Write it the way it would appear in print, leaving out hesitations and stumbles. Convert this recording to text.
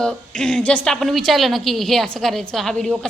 Just आपण विचारलं ना की हे असं करायचं, हा व्हिडिओ.